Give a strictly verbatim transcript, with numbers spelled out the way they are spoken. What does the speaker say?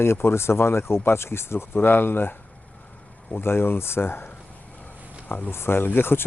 Porysowane kołpaczki strukturalne udające alufelgę, chociaż